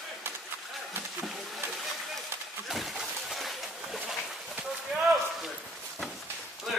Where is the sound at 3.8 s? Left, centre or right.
Centre.